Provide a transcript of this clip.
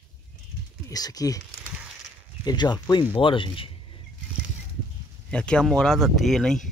Isso aqui, ele já foi embora, gente. E aqui é a morada dele, hein?